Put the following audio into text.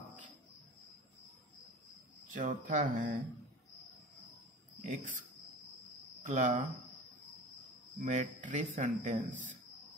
चौथा है exclamatory sentence.